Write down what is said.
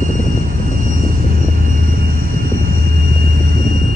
(no speech)